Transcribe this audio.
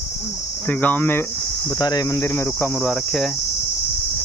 तो गांव में बता रहे मंदिर में रुका मुरवा रखे है।